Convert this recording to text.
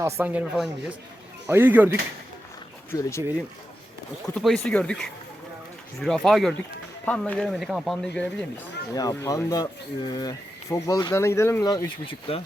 Aslan görme falan gideceğiz. Ayı gördük. Şöyle çevireyim. Kutup ayısı gördük. Zürafa gördük. Panda göremedik ama pandayı görebilir miyiz? Ya panda fok balıklarına gidelim mi lan 3.30'da?